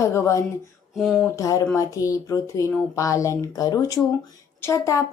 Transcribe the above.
ભગવન, હું ધર્મથી પૃથ્વીનું પાલન કરું છું, છતાં.